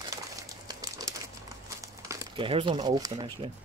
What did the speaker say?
Okay, here's one open actually.